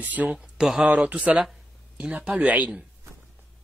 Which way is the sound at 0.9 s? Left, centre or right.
Right.